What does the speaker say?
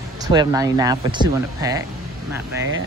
$12.99 for two in a pack. Not bad.